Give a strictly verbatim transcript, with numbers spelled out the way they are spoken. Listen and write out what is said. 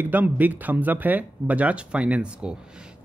एकदम big Thums up है Bajaj finance को।